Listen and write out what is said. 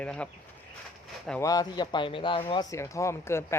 นะครับ แต่ว่าที่จะไปไม่ได้เพราะว่าเสียงท่อมันเกิน